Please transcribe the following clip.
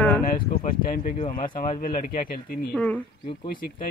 है उसको first time पे, क्यों हमारे समाज में लड़कियां खेलती नहीं है, क्योंकि कोई सीखता।